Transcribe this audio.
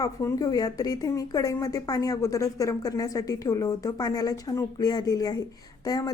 वाफवून घेऊया. तर इथे मी कढईमध्ये पाणी अगोदरच गरम करण्यासाठी ठेवलं होतं. पाण्याला छान उकळी आलेली आहे. त्यामध्ये